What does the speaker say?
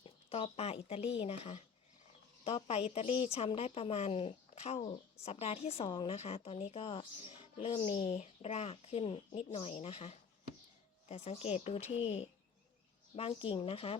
ตอป่าอิตาลีนะคะ ตอป่าอิตาลีชำได้ประมาณเข้าสัปดาห์ที่2นะคะ ตอนนี้ก็ เริ่มมีรากขึ้นนิดหน่อยนะคะ แต่สังเกตดูที่ บางกิ่งนะคะ